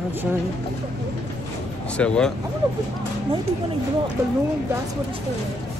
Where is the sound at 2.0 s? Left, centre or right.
Centre.